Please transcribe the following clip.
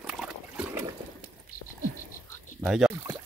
Để cho.